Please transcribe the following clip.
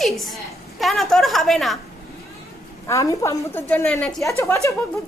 কেন তোর হবে না? আমি পাম্বুতোর জন্য এনেছি। আচ্ছা বসো।